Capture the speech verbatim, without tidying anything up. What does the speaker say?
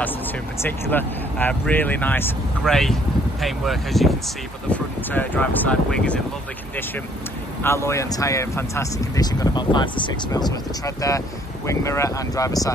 That's the two in particular. Uh, really nice grey paintwork, as you can see, but the front uh, driver's side wing is in lovely condition. Alloy and tyre in fantastic condition, got about five to six mils worth of tread there. Wing mirror and driver's side.